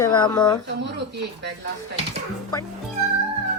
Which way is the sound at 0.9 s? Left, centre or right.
Right.